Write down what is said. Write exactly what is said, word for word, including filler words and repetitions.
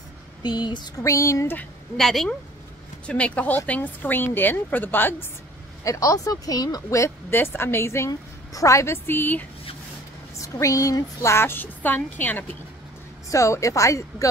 the screened netting to make the whole thing screened in for the bugs. It also came with this amazing privacy screen slash sun canopy. So if I go